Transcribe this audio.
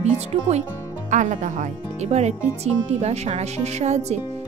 বীজটুকুই আলাদা হয়। এবার একটি চিমটি বা সাঁড়াশির সাহায্যে।